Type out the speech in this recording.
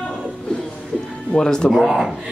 What is the word?